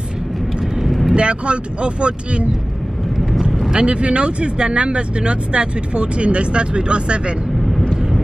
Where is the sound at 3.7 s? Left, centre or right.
Right.